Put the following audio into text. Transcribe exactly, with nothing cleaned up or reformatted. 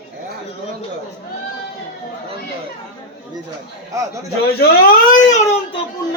জয় জয় অনন্ত পূর্ণ।